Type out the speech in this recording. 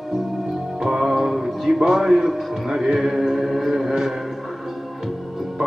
Погибает навек.